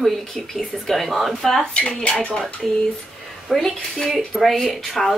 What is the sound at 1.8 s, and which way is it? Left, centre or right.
Speech, left.